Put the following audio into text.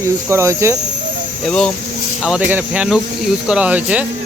Use করা হয়েছে এবং আমাদের এখানে fan hook use করা হয়েছে।